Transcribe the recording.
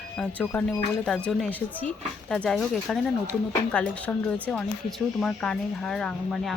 Choker নেবো বলে তার জন্য এসেছি। তা যাই হোক, এখানে না নতুন নতুন কালেকশন রয়েছে অনেক কিছু, তোমার কানের হার মানে।